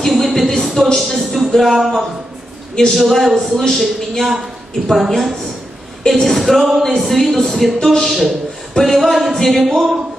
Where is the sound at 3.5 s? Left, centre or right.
Centre.